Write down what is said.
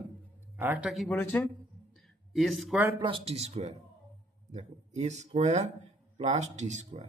আর একটা কি বলেছে? A square plus T square. দেখো, a square plus t square.